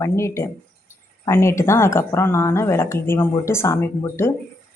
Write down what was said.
பண்ணிவிட்டு தான் அதுக்கப்புறம் நான் விளக்குல தீபம் போட்டு சாமி கும்பிட்டு.